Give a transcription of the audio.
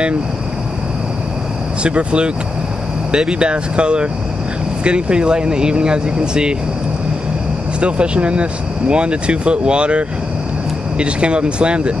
Superfluke, baby bass color. It's getting pretty late in the evening, as you can see. Still fishing in this 1 to 2 foot water. He just came up and slammed it.